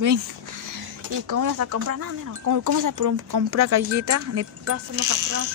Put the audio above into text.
Ven. ¿Y cómo vas a comprar? No, no, ¿cómo se comprar galleta? Le paso a comprar.